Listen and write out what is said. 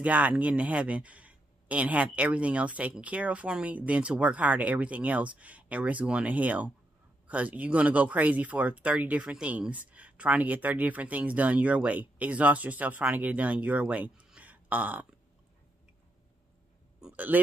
God and get into heaven and have everything else taken care of for me than to work hard at everything else and risk going to hell. Because you're going to go crazy for 30 different things, trying to get 30 different things done your way. Exhaust yourself trying to get it done your way. Live